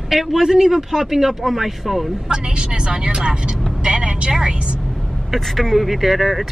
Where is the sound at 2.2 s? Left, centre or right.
Right.